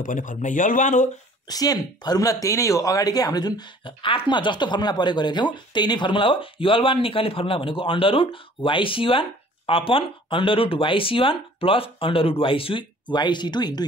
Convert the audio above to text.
पर्ने formula L1 हो। Same formula त्यही नै हो, अगाडिकै हामीले जुन आर्कमा जस्तो फर्मुला प्रयोग गरेको थियौँ त्यही नै फर्मुला हो। L1 निकाल्ने फर्मुला भनेको under root YC1 upon under root YC1 plus under root YC2 into।